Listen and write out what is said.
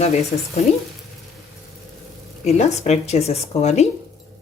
వేసేసుకొని ఇలా స్ప్రెడ్ చేసేసుకోవాలి.